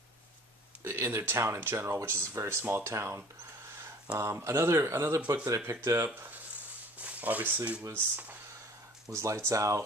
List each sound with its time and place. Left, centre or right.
0.8 s speech: right
7.0 s speech: centre
9.1 s speech: right